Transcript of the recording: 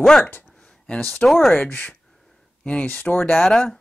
Worked! And a storage, you know, you store data.